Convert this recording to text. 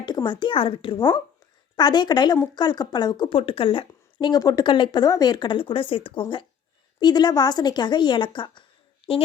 தட்டுக்கு மாற்றி ஆற விட்டுருவோம். இப்போ அதே கடாயில் 3/4 கப் அளவுக்கு பொட்டுக்கடலை, நீங்கள் பொட்டுக்கடலைக்கு பொதுவாக வேர்க்கடலை கூட சேர்த்துக்கோங்க. இதில் வாசனைக்காக ஏலக்காய். நீங்கள்